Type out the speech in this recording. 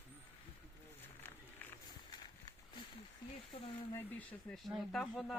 З цієї сторони найбільше знищено. Там вона.